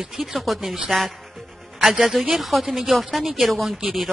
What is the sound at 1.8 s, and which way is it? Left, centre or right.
A woman's voice, centre.